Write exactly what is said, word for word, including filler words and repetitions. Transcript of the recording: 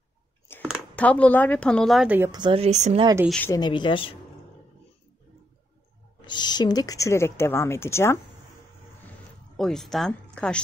Tablolar ve panolar da yapılır, resimler de işlenebilir. Şimdi küçülerek devam edeceğim. O yüzden karşı